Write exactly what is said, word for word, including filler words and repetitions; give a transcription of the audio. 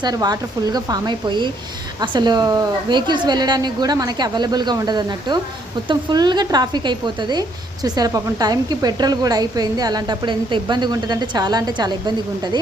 Water ఫుల్గా form అయిపోయి అసలు వెహికల్స్ వెళ్ళడానికి కూడా మనకి అవైలబుల్గా ఉండదు అన్నట్టు. మొత్తం ఫుల్గా ట్రాఫిక్ అయిపోతుంది. చూసారా, పాపం టైంకి పెట్రోల్ కూడా అయిపోయింది. అలాంటప్పుడు ఎంత ఇబ్బందిగా ఉంటుంది అంటే చాలా అంటే చాలా ఇబ్బందిగా ఉంటుంది.